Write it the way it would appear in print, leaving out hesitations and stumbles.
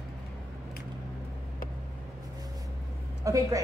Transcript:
Okay, great.